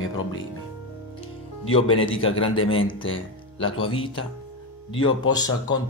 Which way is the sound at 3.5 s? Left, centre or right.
Centre.